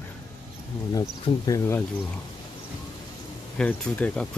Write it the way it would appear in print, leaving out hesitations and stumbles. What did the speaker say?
워낙 큰 배여가지고 배 두 대가.